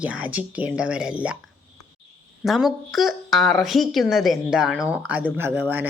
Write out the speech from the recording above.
യാചിക്കേണ്ടവരല്ല. നമുക്ക് അർഹിക്കുന്നത് എന്താണോ അത് ഭഗവാൻ.